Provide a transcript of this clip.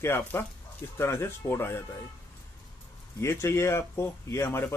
के आपका इस तरह से सपोर्ट आ जाता है। ये चाहिए आपको, ये हमारे पास।